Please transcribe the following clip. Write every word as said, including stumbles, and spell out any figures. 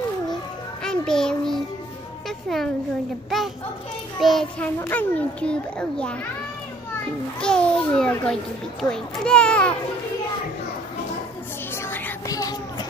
I'm Bailey. I found the best bear channel on YouTube. Oh yeah. Today we are going to be doing this. This is a big.